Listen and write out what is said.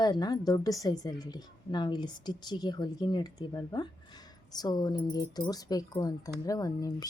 ದೊಡ್ಡ ಸೈಜಲ್ಲಿ ಇಡಿ. ನಾವಿಲ್ಲಿ ಸ್ಟಿಚ್ಚಿಗೆ ಹೊಲಿಗೆ ನೀಡ್ತೀವಲ್ವ, ಸೊ ನಿಮಗೆ ತೋರಿಸ್ಬೇಕು ಅಂತಂದರೆ ಒಂದು ನಿಮಿಷ.